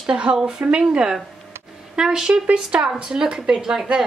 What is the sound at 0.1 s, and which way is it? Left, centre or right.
A woman's voice, right.